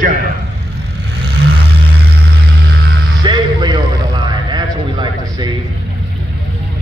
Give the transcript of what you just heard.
Job. Safely over the line. That's what we like to see.